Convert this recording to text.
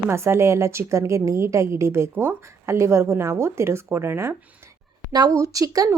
ಮಸಾಲೆ ಎಲ್ಲ ಚಿಕನ್ಗೆ ನೀಟಾಗಿ ಹಿಡಿಬೇಕು. ಅಲ್ಲಿವರೆಗೂ ನಾವು ತಿರುಗಿಸ್ಕೊಡೋಣ. ನಾವು ಚಿಕನ್.